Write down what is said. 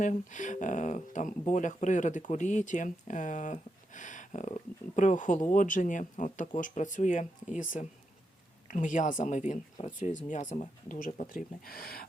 Там, болях, при радикуліті, при охолодженні. От також працює із м'язами він працює з м'язами, дуже потрібний.